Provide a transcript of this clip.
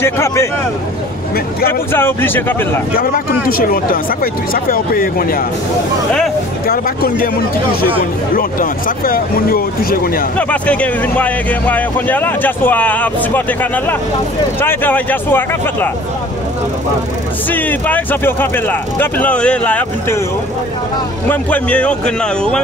Kanpe. E pou sa yo oblije kanpe la? Travay pa konn touche lontan. Sa k fè yo peye kounye a? Hein? Travay pa konn gen moun ki touche lontan. Sa k fè moun yo touche kounye a? Non, paske gen vin mwayen, gen mwayen kounye a la. Dyaspora ap sipòte kanal la. Sa e travay dyaspora k ap fèt la. Si, pa egzanp, yo kanpe la, gen anpil nan yo e la y ap vin tere yo. Mwen m premye, yon grenn nan yo.